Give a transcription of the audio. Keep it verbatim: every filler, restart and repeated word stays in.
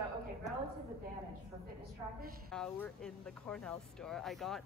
Okay, relative advantage for fitness trackers. Now we're in the Cornell store. I got